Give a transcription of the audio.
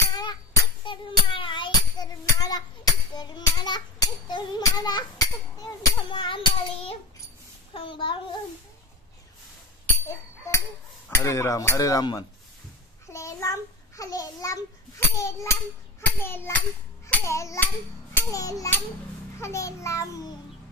Hare Ram Hare Ram म्हण. हरे राम हरे राम हरे राम हरे राम हरे राम हरे राम.